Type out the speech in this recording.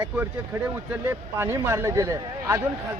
वरचे खडे उचलले, पाणी मारले गेले. अजून.